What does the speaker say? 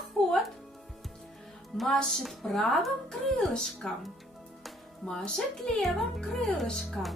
Ход. Машет правым крылышком, машет левым крылышком.